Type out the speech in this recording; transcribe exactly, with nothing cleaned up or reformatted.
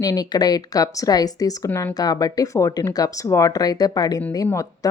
నేను ఇక్కడ eight cups rice తీసుకున్నాను కాబట్టి fourteen cups water అయితే పడింది మొత్తం.